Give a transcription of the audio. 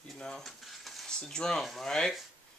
You know, it's a drone, alright?